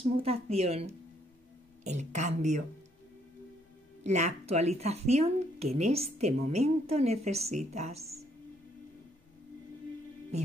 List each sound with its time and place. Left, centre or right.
0.0 s a woman's voice: centre
4.0 s a woman's voice: right